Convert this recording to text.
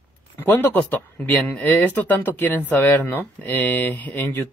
¿Cuánto costó? Bien, esto tanto quieren saber, ¿no? En YouTube.